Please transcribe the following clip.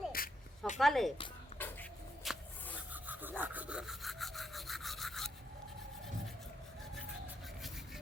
সকালে।